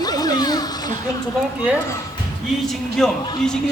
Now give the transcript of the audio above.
우리 부평초등학교의 이진경.